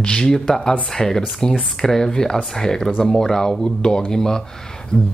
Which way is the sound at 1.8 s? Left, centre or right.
Centre.